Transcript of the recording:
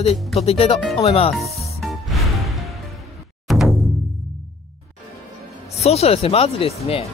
で撮っていきたいと思います。そうしたらですね、まずですね、